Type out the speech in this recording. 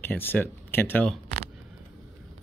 Can't tell.